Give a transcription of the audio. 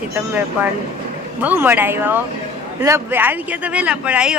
તમે પણ બહુ મોડા આવ્યા હો. મતલબ આવી ગયા તો વહેલા, પણ આવ્યા.